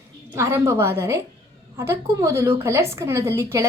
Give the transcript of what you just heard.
ಆರಂಭವಾದರೆ, ಅದಕ್ಕೂ ಮೊದಲು ಕಲರ್ಸ್ ಕನ್ನಡದಲ್ಲಿ ಕೆಳ.